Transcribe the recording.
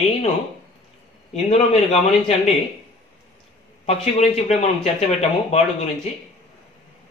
Main ఇందులో మీరు గమనించండి, పక్షి గురించి ఇప్పుడే మనం చర్చ పెట్టాము, బర్డ్ గురించి.